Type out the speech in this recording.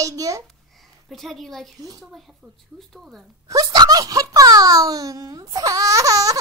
Pretend you're like, who stole my headphones? Who stole them? Who stole my headphones?